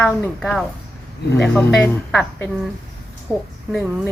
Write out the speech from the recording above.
919 แต่เขาไปตัดเป็น 611